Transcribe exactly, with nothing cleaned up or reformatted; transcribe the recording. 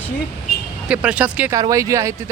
ते प्रशासकीय कारवाई जी आहे ती.